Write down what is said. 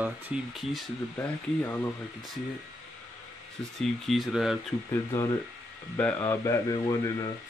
Team Keese in the backy. I don't know if I can see it. It says Team Keese and I have two pins on it. A Batman one and a